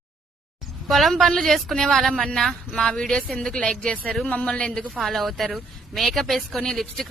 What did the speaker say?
పొలం పనులు చేసుకునే వాళ్ళమన్నా మా వీడియోస్ ఎందుకు లైక్ చేస్తారు, మమ్మల్ని ఎందుకు ఫాలో అవుతారు? మేకప్ వేసుకొని లిప్స్టిక్.